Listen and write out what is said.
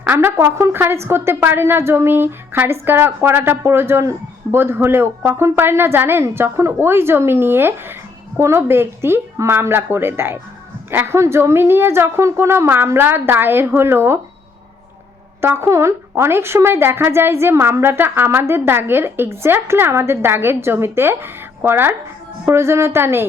আমরা কখন খারিজ করতে পারি না জমি? খারিজ করাটা প্রয়োজন বোধ হলেও কখন পারি না জানেন? যখন ওই জমি নিয়ে কোনো ব্যক্তি মামলা করে দেয়। এখন জমি নিয়ে যখন কোনো মামলা দায়ের হলো, তখন অনেক সময় দেখা যায় যে মামলাটা আমাদের দাগের, এক্স্যাক্টলি আমাদের দাগের জমিতে করার প্রয়োজনীয়তা নেই।